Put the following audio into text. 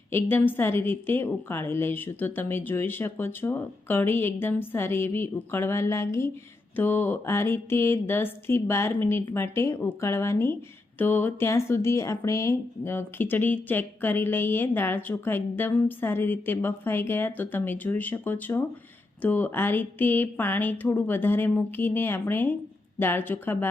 એકદમ સારી રીતે ઉકાળી લઈશું. તો તમે જોઈ શકો છો, કઢી એકદમ સારી એવી ઉકળવા લાગી. તો આ રીતે 10થી 12 મિનિટ માટે ઉકાળવાની. તો ત્યાં સુધી આપણે ખીચડી ચેક કરી લઈએ. દાળ ચોખા એકદમ સારી રીતે બફાઈ ગયા, તો તમે જોઈ શકો છો. તો આ રીતે પાણી થોડું વધારે મૂકીને આપણે દાળ ચોખા.